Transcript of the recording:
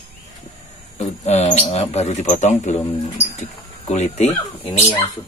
Baru dipotong, belum dikuliti. Ini yang